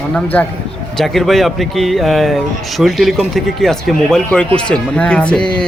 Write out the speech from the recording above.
আমার নাম জাকির। জাকির ভাই, আপনি কি সোহেল টেলিকম থেকে কি আজকে মোবাইল ক্রয় করছেন, মানে হ্যাঁ, আমি কিনছেন?